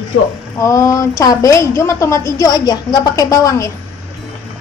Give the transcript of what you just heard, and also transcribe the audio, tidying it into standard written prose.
Hijau. Oh, cabai hijau sama tomat hijau aja, nggak pakai bawang ya?